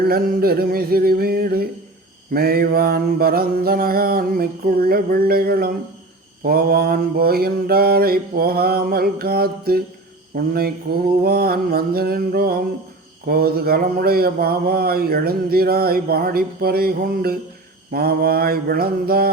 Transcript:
எருமை சிறு வீடு மேய்வான் பரந்தனகான் மிக்குள்ள பிள்ளைகளும் போவான் போகின்றாரை போகாமல் காத்து உன்னை கூவான் வந்து நின்றோம். கோது கலமுடைய பாவாய் எழுந்திராய் பாடிப்பறை கொண்டு மாவாய் விளந்தா.